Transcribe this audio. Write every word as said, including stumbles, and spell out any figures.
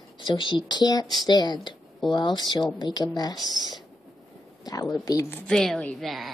So she can't stand, or else she'll make a mess. That would be very bad.